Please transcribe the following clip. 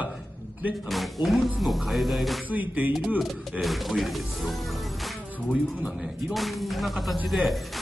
ね、おむつの替え台がついている、トイレですよとか、そういうふうなね、いろんな形で。